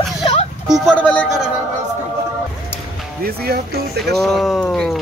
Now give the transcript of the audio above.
ऊपर वाले का रहम है उसके ऊपर। This you have to take a shot.